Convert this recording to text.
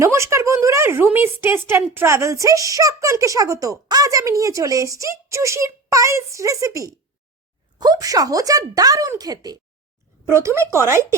নমস্কার বন্ধুরা, রুমিস test and ট্রাভেলসে সকলকে স্বাগত। আজ আমি নিয়ে চলে এসেছি চুষির পায়েস রেসিপি। খুব সহজ আর দারুণ খেতে। প্রথমে কড়াইতে